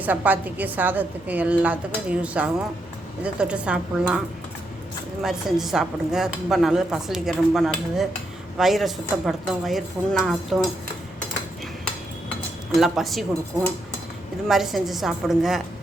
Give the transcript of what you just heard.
சப்பாத்திக்கு, சாதத்துக்கு எல்லாத்துக்கும் இது யூஸ் ஆகும். இதை தொட்டு சாப்பிட்லாம். இது மாதிரி செஞ்சு சாப்பிடுங்க, ரொம்ப நல்லது. பசலைக்கீரை ரொம்ப நல்லது. வயிறை சுத்தப்படுத்தும், வயிறு புண்ணாற்றும், நல்லா பசி கொடுக்கும். இது மாதிரி செஞ்சு சாப்பிடுங்க.